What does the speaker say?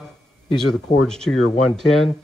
These are the cords to your 110.